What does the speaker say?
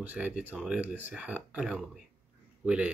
مساعدي التمريض للصحة العمومية. ولاية.